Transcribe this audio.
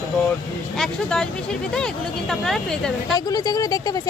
110-20-এর ভিতরে এগুলো কিন্তু আপনারা পেয়ে যাবেন। এগুলো যেগুলো দেখতে পাচ্ছি।